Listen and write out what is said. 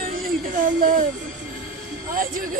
Ölecektin Allah'ım. Ay çok.